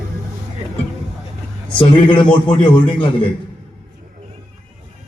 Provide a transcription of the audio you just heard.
सगळीकडे मोठमोठे होर्डिंग लागले.